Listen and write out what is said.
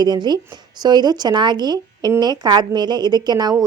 ಇದ್ದೀನಿ ರೀ. ಸೊ ಇದು ಚೆನ್ನಾಗಿ ಎಣ್ಣೆ ಕಾದ್ಮೇಲೆ ಇದಕ್ಕೆ ನಾವು.